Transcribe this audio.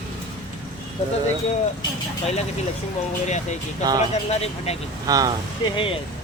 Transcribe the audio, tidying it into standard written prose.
तसंच एक पहिला कशी लक्ष्मी बॉम्ब वगैरे असायची, कचरा करणारे फटाके, ते हे आहेत.